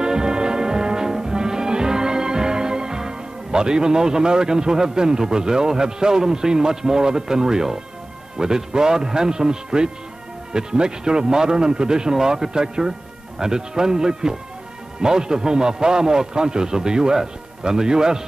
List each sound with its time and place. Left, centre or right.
0.0 s brass instrument: right
5.3 s a man's voice: right